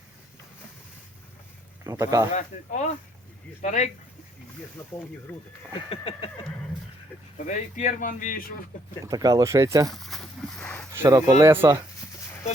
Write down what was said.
Отака. О, старий, Є на повні груди. Старий пірман вийшов. Така лошиця. Широколеса.